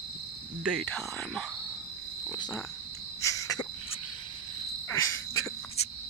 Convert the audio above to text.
Daytime. What's that?